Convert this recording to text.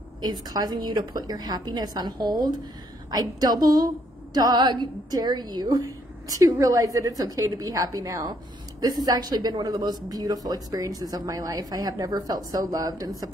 is causing you to put your happiness on hold, I double dog dare you to realize that it's okay to be happy now. This has actually been one of the most beautiful experiences of my life. I have never felt so loved and supported.